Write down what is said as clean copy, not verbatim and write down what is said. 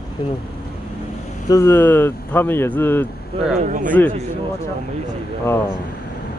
这是他们也是对啊，我们一起的啊。